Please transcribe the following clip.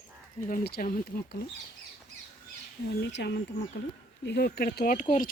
ఇదిగోండి చామంతి మొక్కలు, ఇవన్నీ చామంతి మొక్కలు. ఇగో ఇక్కడ తోటకూర.